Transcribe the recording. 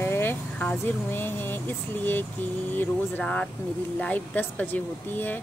हाजिर हुए हैं इसलिए कि रोज़ रात मेरी लाइव 10 बजे होती है।